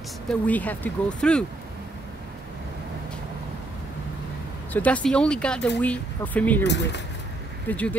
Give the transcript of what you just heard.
That we have to go through. So that's the only God that we are familiar with, the